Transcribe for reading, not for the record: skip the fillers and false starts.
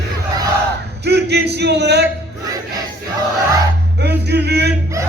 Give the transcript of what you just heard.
Türk gençliği olarak özgürlüğün,